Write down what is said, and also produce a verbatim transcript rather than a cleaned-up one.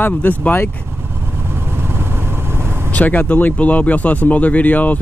Of this bike, check out the link below. We also have some other videos.